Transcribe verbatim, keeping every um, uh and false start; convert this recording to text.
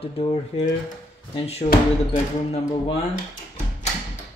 The door here and show you the bedroom number one.